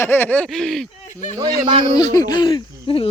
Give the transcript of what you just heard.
โอ้ย บ้า